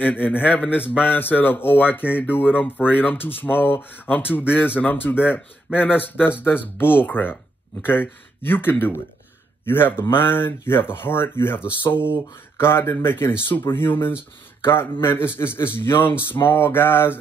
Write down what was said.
And having this mindset of, oh, I can't do it, I'm afraid, I'm too small, I'm too this and I'm too that. Man, that's bull crap. Okay? You can do it. You have the mind, you have the heart, you have the soul. God didn't make any superhumans. God, man, it's young, small guys.